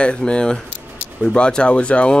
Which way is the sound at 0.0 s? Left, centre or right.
Centre.